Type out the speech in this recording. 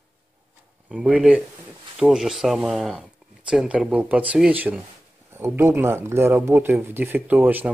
Были то же самое, центр был подсвечен, удобно для работы в дефектовочном.